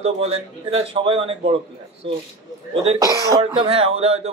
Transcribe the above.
বলেন, এরা সবাই অনেক বড় প্লেয়ার। সো ওদেরকে ওয়ার্ল্ড কাপ, হ্যাঁ, ওরা হয়তো।